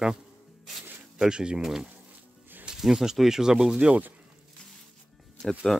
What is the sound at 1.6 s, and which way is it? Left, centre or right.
Speech, centre.